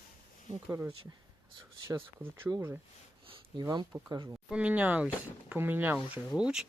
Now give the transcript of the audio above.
Ну, короче, сейчас вкручу вже і вам покажу. Поміняв вже ручки.